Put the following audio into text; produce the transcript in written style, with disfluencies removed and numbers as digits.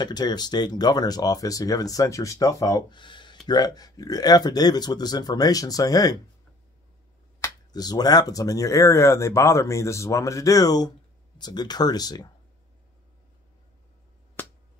Secretary of State and Governor's office, if you haven't sent your stuff out, your affidavits with this information saying, hey, this is what happens. I'm in your area and they bother me. This is what I'm going to do. It's a good courtesy.